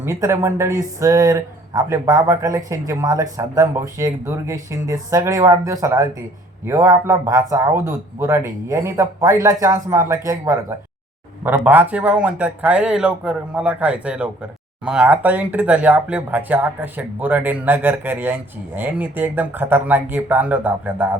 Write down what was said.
मित्रमंडळी, सर, आपले बाबा कलेक्शनचे मालक सद्दाम भाऊ शेख, दुर्गेश शिंदे सगळे वाढदिवसाला आले ते. यो आपला भाचा अवधूत बुराडे यांनी तर पहिला चान्स मारला केक भरायचा. बरं, भाचे भाऊ म्हणतात, खाय रे लवकर, मला खायचंय लवकर. मग आता एंट्री झाली आपले भाचे आकाश शेठ बुराडे नगरकर यांची. यांनी ते एकदम खतरनाक गिफ्ट आणलं होतं आपल्या दादा.